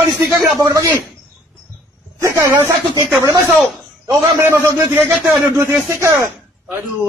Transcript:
Ada stiker kenapa kau nak bagi? Sekarang satu kereta boleh masuk. Orang boleh masuk dua tiga kereta, ada dua tiga stiker. Aduh.